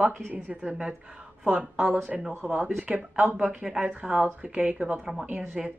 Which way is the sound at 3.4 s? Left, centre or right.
Centre.